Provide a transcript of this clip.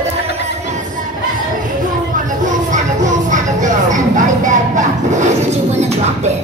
Wanna drop it.